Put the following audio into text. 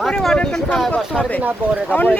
করে order confirm করতে হবে। 3.5 হাত বহরের কাপড়।